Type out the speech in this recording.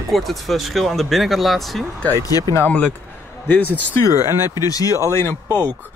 Kort het verschil aan de binnenkant laten zien. Kijk, hier heb je namelijk, dit is het stuur en dan heb je dus hier alleen een pook.